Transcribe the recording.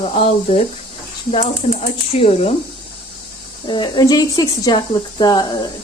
Aldık. Şimdi altını açıyorum. Önce yüksek sıcaklıkta.